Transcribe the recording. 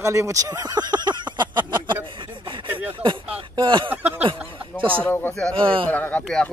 Kalimot siya. Nung araw kasi ano eh, nakakape ako.